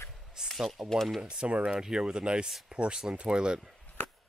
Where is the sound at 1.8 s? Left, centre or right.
Centre.